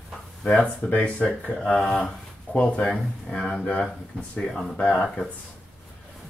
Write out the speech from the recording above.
That's the basic quilting, and you can see on the back it's